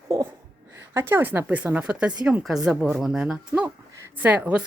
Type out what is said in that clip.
О, хоча ось написано: "Фотозйомка заборонена". Ну, це.